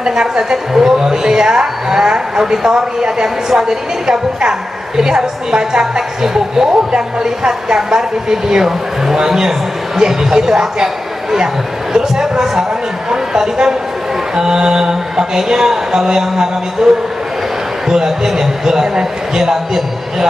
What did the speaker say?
Mendengar saja cukup gitu ya, auditori, ada yang visual. Jadi ini digabungkan. Jadi harus membaca teks di buku dan melihat gambar di video. Semuanya. Ya, itu aja. Iya. Terus saya penasaran nih, kan tadi kan pakainya kalau yang haram itu gelatin ya, gelatin.